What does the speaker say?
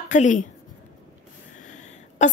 عقلي.